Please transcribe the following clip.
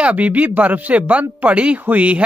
अभी भी बर्फ से बंद पड़ी हुई है।